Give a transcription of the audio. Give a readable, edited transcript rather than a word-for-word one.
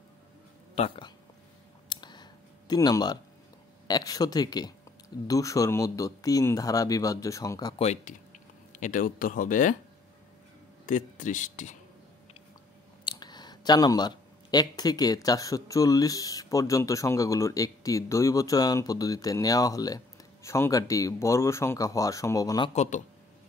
টাকা। 3 নম্বর, 100 থেকে 200-র মধ্যে 3 ধারা বিভাজ্য সংখ্যা কয়টি? এটা উত্তর হবে 33টি। 4 নম্বর, 1 থেকে 440 পর্যন্ত সংখ্যাগুলোর একটি দৈব চয়ন পদ্ধতিতে নেওয়া হলে সংখ্যাটি বর্গ সংখ্যা হওয়ার সম্ভাবনা কত?